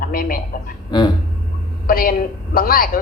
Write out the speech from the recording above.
แม่ๆ เพิ่นน่ะ เออ ประเด็นบางนายก็